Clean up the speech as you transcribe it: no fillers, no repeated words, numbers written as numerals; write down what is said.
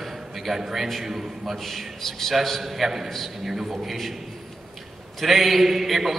May God grant you much success and happiness in your new vocation. Today, April